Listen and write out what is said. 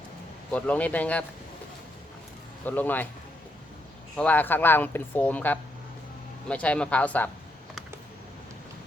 กดลงนิดนึงครับ กดลงหน่อย เพราะว่าข้างล่างมันเป็นโฟมครับ ไม่ใช่มะพร้าวสับ